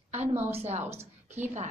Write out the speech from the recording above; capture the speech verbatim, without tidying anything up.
Animal cells, key facts.